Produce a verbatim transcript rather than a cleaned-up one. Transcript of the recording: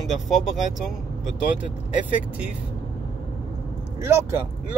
Der Vorbereitung bedeutet effektiv locker,